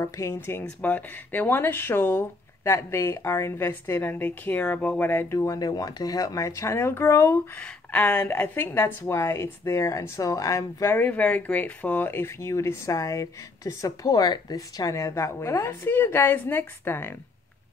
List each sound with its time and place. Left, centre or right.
0.0 s speech: left
0.5 s speech: left
5.3 s speech: left
7.5 s speech: centre
8.3 s speech: left
10.9 s speech: left